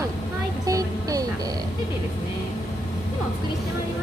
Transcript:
はい、 PayPay で。 PayPay ですね。今お作りしてまいりま